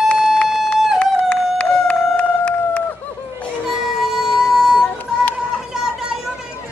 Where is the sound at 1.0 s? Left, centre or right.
Centre.